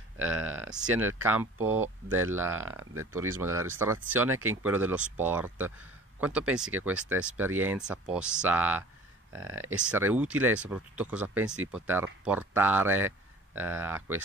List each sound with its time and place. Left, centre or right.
0.2 s speech: centre
2.8 s speech: right
3.5 s speech: centre
9.5 s speech: right
9.8 s speech: centre